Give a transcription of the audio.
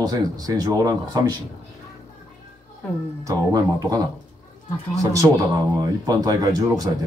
選手がおらんから寂しい。だからお前待っとかな。さっき翔太が一般大会16歳で。